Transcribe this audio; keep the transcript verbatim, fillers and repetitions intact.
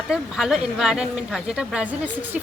ভালো এনভায়রনমেন্ট হয়, যেটা ব্রাজিলের সিক্সটি।